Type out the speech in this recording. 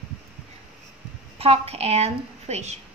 Pork and fish.